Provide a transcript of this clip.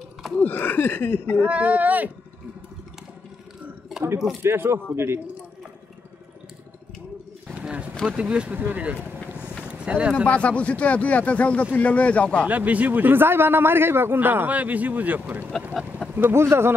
পুটি খুব ফ্রেশ ও পুটি। হ্যাঁ, প্রতি বৃহস্পতিবার। বাসা বুঝি তো দুই হাতে সেউলটা তুললে লয়ে যাও কা। বেশি বুঝে। তুমি যাইবা না মার খাইবা কোনটা? ভাই বেশি বুঝে করে। কিন্তু বুঝতাছ।